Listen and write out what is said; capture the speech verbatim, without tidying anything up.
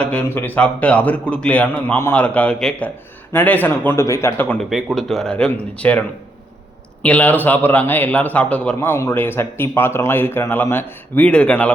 இருக்குன்னு சொல்லி சாப்பிட்டு அவர் கொடுக்கலையான்னு மாமனாருக்காக கேட்க நடேசனுக்கு கொண்டு போய் தட்டை கொண்டு போய் கொடுத்து வராரு சேரன். எல்லாரும் சாப்பிட்றாங்க. எல்லாரும் சாப்பிட்டதுக்கு அப்புறமா அவங்களுடைய சட்டி பாத்திரம்லாம் இருக்கிற நிலமை, வீடு இருக்கிற நிலமை.